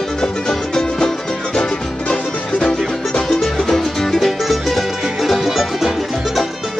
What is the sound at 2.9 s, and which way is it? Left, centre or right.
Music, centre.